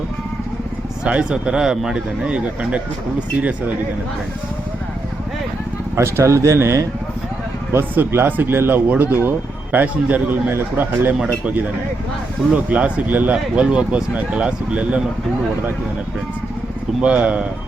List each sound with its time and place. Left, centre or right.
1.0 s speech: centre
6.0 s speech: right
7.7 s a man's voice: right
12.6 s a man's voice: right
13.3 s speech: centre
17.0 s speech: centre